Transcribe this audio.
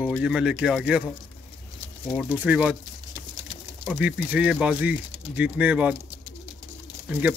तो ये मैं लेके आ गया था। और दूसरी बात, अभी पीछे ये बाजी जीतने के बाद इनके।